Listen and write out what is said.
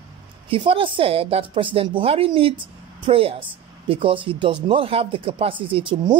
He further said that President Buhari needs prayers because he does not have the capacity to move.